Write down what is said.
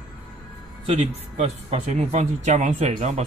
这里把水母放进，加完水，然后把。